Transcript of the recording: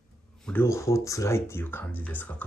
両方辛いっていう感じですか？